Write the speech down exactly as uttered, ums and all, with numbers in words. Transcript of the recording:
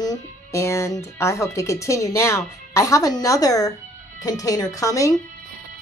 And I hope to continue. Now, I have another container coming.